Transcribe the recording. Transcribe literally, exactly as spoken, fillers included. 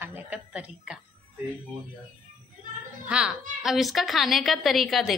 खाने का तरीका, हाँ अब इसका खाने का तरीका देखो।